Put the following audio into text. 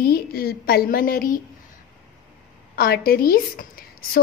The pulmonary arteries. So